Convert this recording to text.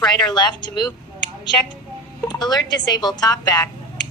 Right or left to move. Checked. Alert disable talkback.